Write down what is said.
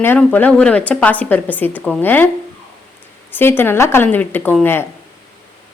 நேரம் போல் ஊற வச்ச பாசிப்பருப்பை சேர்த்துக்கோங்க. சேர்த்து நல்லா கலந்து விட்டுக்கோங்க.